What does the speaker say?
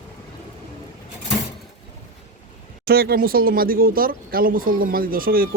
একটা মুসলমান মাদি কবুতর, কালো মুসলমান মাদি দর্শক, এই।